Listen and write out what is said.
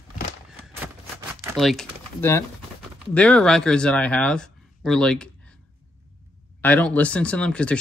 Like that, there are records that I have where like I don't listen to them because they're